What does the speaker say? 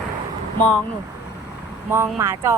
มองหนู มองหมาจ